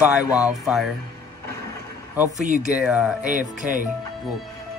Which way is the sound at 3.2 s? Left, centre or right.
Right.